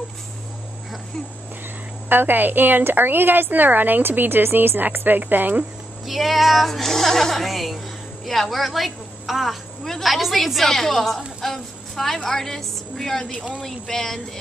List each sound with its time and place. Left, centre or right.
2.0 s a woman's voice: right
6.0 s a woman's voice: centre